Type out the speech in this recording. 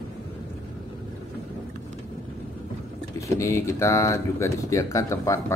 Di sini kita juga disediakan tempat.